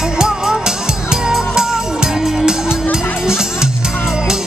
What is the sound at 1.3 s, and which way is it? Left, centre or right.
Music, centre.